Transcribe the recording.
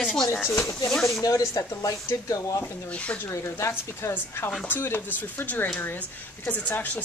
Just wanted to, if anybody noticed that the light did go off in the refrigerator, that's because how intuitive this refrigerator is, because it's actually